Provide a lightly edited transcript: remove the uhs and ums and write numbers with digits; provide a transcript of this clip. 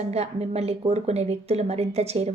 మిమ్మల్ని కోరుకునే వ్యక్తులు మరింత చేరువ.